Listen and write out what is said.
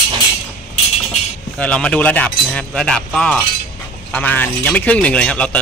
ก็เรามาดูระดับนะครับระดับก็ ประมาณยังไม่ครึ่งหนึ่งเลยครับเราเติม